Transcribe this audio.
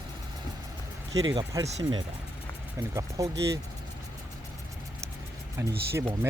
길이가 80m, 그러니까 폭이 한 25m.